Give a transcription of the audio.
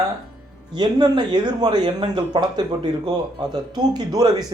என்னென்ன எதிர்மறை எண்ணங்கள் பணத்தை பற்றி இருக்கோ அதை தூக்கி தூர வீசி.